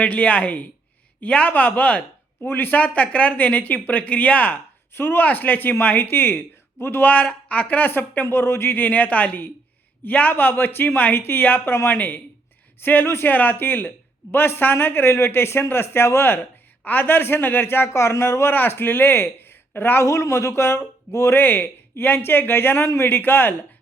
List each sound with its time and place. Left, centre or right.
0.0 s a man's voice: centre
7.1 s speech: centre
13.1 s a man's voice: left
13.3 s a man's voice: left
20.1 s a man's voice: left
21.3 s a man's voice: left